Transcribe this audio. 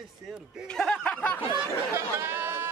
Terceiro.